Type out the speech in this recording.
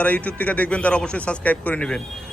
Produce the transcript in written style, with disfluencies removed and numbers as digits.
যারা ইউটিউব থেকে দেখবেন তারা অবশ্যই সাবস্ক্রাইব করে নেবেন।